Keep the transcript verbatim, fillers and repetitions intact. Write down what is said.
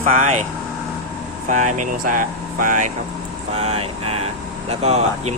ไฟล์ ไฟล์เมนูซาไฟล์ครับ ไฟล์อ่า แล้วก็